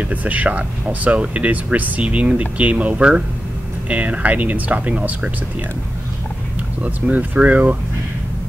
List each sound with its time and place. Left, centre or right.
0.0 s speech: right
6.8 s speech: right